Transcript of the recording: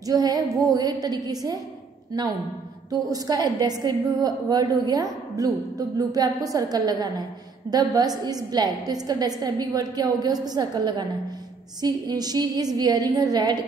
जो है वो हो गया एक तरीके से नाउन, तो उसका डिस्क्रिप्टिव वर्ड हो गया ब्लू, तो ब्लू पे आपको सर्कल लगाना है। The bus is black, तो इसका डिस्क्राइबिंग वर्ड क्या हो गया, उस पर सर्कल लगाना है। She is wearing a red।